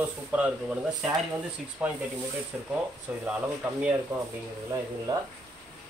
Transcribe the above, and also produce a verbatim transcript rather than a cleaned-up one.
சூப்பராக இருக்கும் பாருங்க. சாரீ வந்து six point thirty metres இருக்கும். ஸோ இதில் அளவு கம்மியாக இருக்கும் அப்படிங்கிறதுலாம் எதுவும் இல்லை.